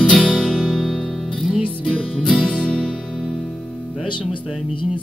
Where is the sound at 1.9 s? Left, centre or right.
Left.